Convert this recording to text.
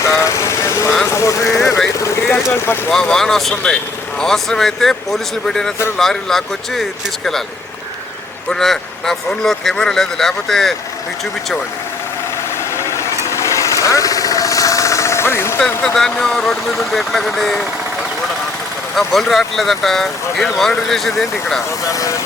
Transport రైతులకి వాన వస్తుంది, అవసరమైతే పోలీసులు పెట్టినా సరే లారీ లాక్కొచ్చి తీసుకెళ్ళాలి. ఇప్పుడు నా ఫోన్లో కెమెరా లేదు, లేకపోతే మీకు చూపించేవాడిని. మరి ఇంత ఇంత ధాన్యం రోడ్డు మీద ఉంటే ఎట్లాగండి? బళ్ళు రావట్లేదంట. ఏంటి మానిటర్ చేసేది ఏంటి ఇక్కడ?